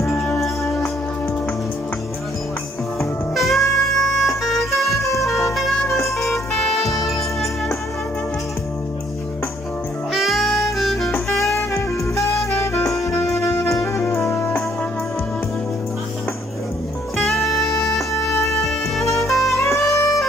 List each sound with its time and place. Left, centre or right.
3.3 s music: centre
6.0 s music: centre
10.1 s saxophone: centre
11.2 s music: centre
11.5 s saxophone: left
13.0 s music: left
17.2 s music: centre
19.2 s saxophone: centre
19.5 s music: left
19.8 s music: centre